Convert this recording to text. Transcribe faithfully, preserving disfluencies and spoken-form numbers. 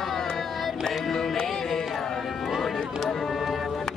मैनू मेरे यार मोड़ दो।